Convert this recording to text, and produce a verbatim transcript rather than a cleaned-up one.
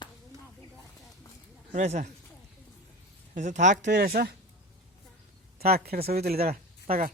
রাইসা, রাইসা থাক তুই, রাইসা থাক, এটা ছবি তুলি, দাঁড়া, টাকা।